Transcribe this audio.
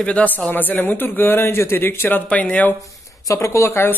TV da sala, mas ela é muito grande, eu teria que tirar do painel só para colocar. Eu